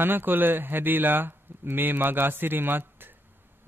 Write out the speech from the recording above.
තනකොළ හැදිලා මේ මග අසිරිමත්.